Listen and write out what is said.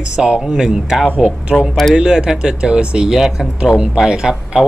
2196 ตรงไปเรื่อยๆท่านจะเจอสี่แยกท่านตรงไปครับเอา